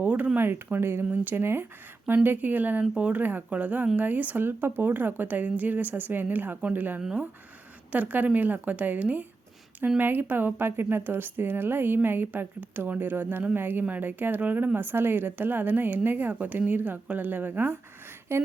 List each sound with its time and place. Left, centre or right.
0.0 s a sound: right
0.3 s a woman's voice: right
1.1 s a woman's voice: right
18.3 s speech: right